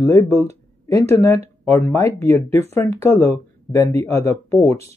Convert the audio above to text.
Labeled Internet or might be a different color than the other ports.